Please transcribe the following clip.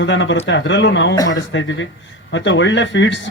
ಅನುದಾನ ಬರುತ್ತೆ, ಅದರಲ್ಲೂ ನಾವು ಮಾಡಿಸ್ತಾ ಇದ್ದೀವಿ. ಮತ್ತೆ ಒಳ್ಳೆ ಫೀಡ್ಸ್.